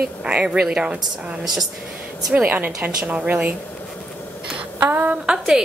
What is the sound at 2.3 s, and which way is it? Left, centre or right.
A woman's voice, right.